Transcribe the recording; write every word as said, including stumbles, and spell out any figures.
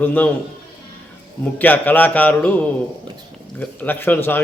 బృందం ముఖ్య కళాకారుడు లక్ష్మణ్ స్వామి.